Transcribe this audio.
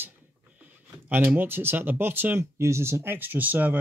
And then once it's at the bottom, uses an extra servo